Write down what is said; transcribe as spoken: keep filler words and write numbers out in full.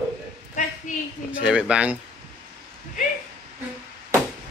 Let's hear it bang.